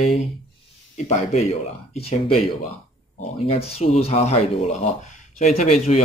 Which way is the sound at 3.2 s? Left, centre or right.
Left.